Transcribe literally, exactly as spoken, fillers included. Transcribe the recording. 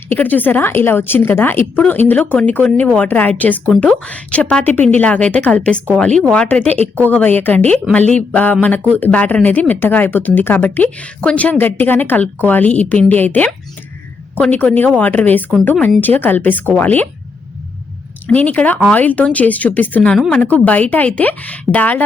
ఇక్కడ చూసారా, ఇలా వచ్చింది కదా. ఇప్పుడు ఇందులో కొన్ని కొన్ని వాటర్ యాడ్ చేసుకుంటూ చపాతీ పిండి లాగా అయితే కలిపేసుకోవాలి. వాటర్ అయితే ఎక్కువగా వేయకండి, మళ్ళీ మనకు బ్యాటర్ అనేది మెత్తగా అయిపోతుంది. కాబట్టి కొంచెం గట్టిగానే కలుపుకోవాలి ఈ పిండి అయితే. కొన్ని కొన్నిగా వాటర్ వేసుకుంటూ మంచిగా కలిపేసుకోవాలి. నేను ఇక్కడ ఆయిల్తో చేసి చూపిస్తున్నాను. మనకు బయట అయితే డాల్డా.